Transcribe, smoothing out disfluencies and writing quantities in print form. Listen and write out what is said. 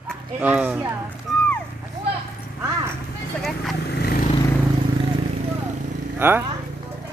Ha?